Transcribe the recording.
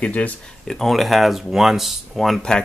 It only has one package.